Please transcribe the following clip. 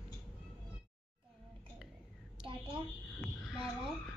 Tata, bye bye.